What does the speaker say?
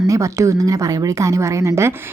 വന്നേ പറ്റൂ എന്നിങ്ങനെ പറയുമ്പോഴേക്കും അനി പറയുന്നുണ്ട്,